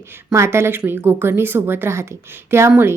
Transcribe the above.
माता लक्ष्मी गोकर्णीसोबत राहते. त्यामुळे.